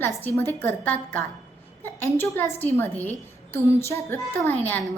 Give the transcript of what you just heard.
प्लास्टीमध्ये करतात काय? तर अँजिओप्लास्टीमध्ये तुमच्या रक्तवाहिन्यांमध्ये.